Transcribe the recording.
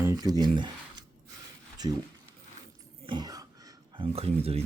이쪽에 있네. 저기 하얀 크림이 들어있네.